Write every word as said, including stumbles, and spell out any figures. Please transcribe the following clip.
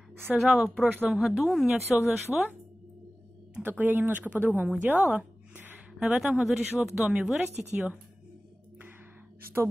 Сажала в прошлом году, у меня все взошло. Только я немножко по-другому делала. А в этом году решила в доме вырастить ее, чтобы